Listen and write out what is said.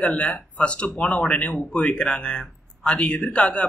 First போன உடனே உப்பு வைக்கிறாங்க. அது எதற்காக?